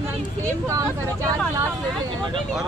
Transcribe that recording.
Same काम कर 4 class लेते हैं। और।